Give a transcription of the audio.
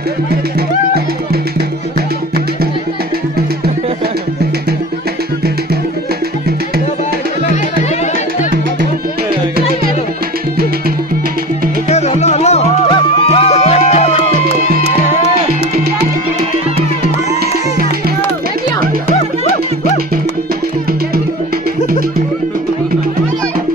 Hello, hello.